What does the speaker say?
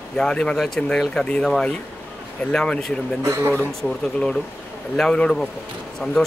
ജാതി മത ചിന്തകൾക്ക് അതീതമായി എല്ലാ മനുഷ്യരും ബന്ധുക്കളോടും സുഹൃത്തുക്കളോടും എല്ലാവരോടുമൊപ്പം സന്തോഷം.